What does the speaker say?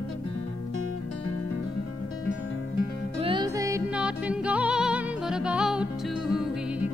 Well, they'd not been gone but about 2 weeks.